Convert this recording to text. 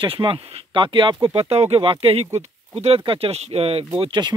चश्मा, ताकि आपको पता हो कि वाकई ही कुदरत का वो चश्मा।